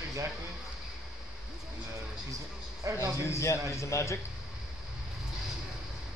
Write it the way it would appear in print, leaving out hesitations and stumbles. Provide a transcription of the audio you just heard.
Exactly. And Use the magic.